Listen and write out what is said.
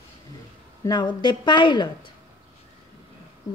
Now, the pilot.